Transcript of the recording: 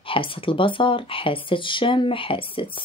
حاسه البصر، حاسه الشم، حاسه.